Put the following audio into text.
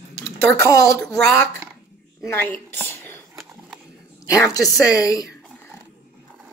They're called Rocknite. I have to say,